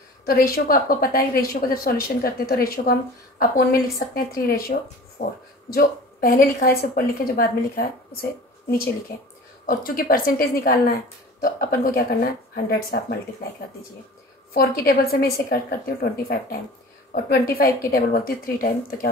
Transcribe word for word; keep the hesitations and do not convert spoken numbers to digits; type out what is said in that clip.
तो रेशियो को आपको पता है, रेशियो को जब सॉल्यूशन करते हैं तो रेशियो को हम अपोन में लिख सकते हैं three ratio four. जो पहले लिखा है इसे ऊपर लिखें, जो बाद में लिखा है उसे नीचे लिखें। और चूंकि परसेंटेज निकालना है तो अपन को क्या करना है, हंड्रेड से आप मल्टीप्लाई कर दीजिए। फोर की टेबल से मैं इसे कट करती हूँ twenty five time, और ट्वेंटी फाइव की टेबल बोलती हूँ थ्री टाइम, तो क्या।